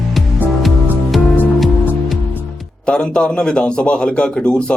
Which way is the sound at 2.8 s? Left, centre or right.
Centre.